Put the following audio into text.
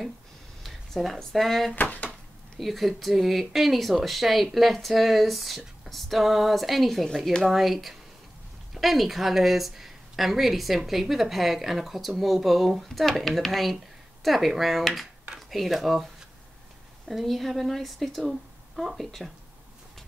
So that's there. You could do any sort of shape, letters, stars, anything that you like, any colours, and really simply with a peg and a cotton wool ball, dab it in the paint, dab it round, peel it off, and then you have a nice little art picture.